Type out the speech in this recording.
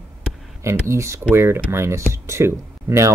and e squared minus 2. Now,